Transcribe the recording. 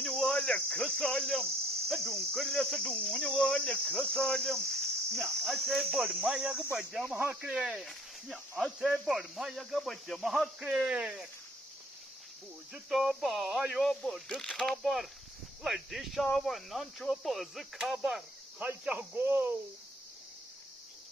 وٲلِکھ سٲلِم، ڈوٗنۍ کُلِس ڈوٗنۍ وٲلِکھ سٲلِم۔ مےٚ آسے بٔڑ مایِک بہٕ دِمہٕ ہا کرٛیکھ، مےٚ آسے بٔڑ مایِک بہٕ دِمہٕ ہا کرٛیکھ۔ بوٗزِتو بایو بٔڑ خبر، لٔڈی شاہ ونان چھُ پٔز خبر۔ ہاے کیٛاہ گوٚو؟